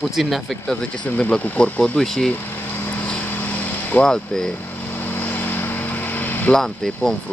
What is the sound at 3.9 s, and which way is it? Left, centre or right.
Speech, left.